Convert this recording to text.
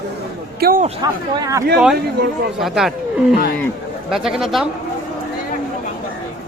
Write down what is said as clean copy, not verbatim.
কেউ 7 কয়, 8 কয়। 7-8। বেচা কেনার দাম?